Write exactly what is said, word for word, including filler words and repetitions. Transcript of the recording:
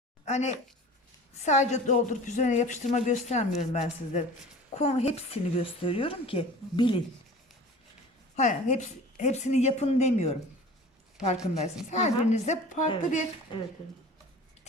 Hani sadece doldurup üzerine yapıştırma göstermiyorum ben sizlere. Kom hepsini gösteriyorum ki bilin. Hayır, hepsi, hepsini yapın demiyorum. Farkındaysanız. Her Aha. birinizde farklı Evet. bir Evet, evet.